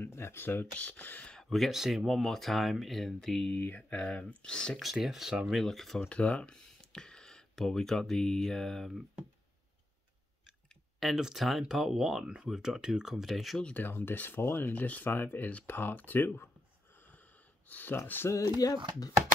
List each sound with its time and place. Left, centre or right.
0.0 s speech: left
1.2 s a sound: centre
1.5 s speech: centre
3.5 s speech: left
4.0 s speech: centre
4.7 s speech: centre
5.9 s speech: centre
11.1 s speech: centre
13.7 s speech: left
17.6 s speech: left
18.6 s speech: left